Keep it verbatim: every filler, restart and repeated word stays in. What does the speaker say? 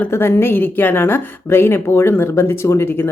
തന്നെ ഇരിക്കാനാണ് ബ്രെയിൻ എപ്പോഴും നിർബന്ധിച്ചു കൊണ്ടിരിക്കുന്നത്.